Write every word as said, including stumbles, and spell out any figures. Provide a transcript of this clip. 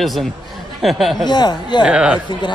Prison. Yeah, yeah, yeah. I think it.